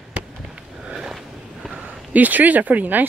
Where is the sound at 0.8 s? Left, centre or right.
Centre.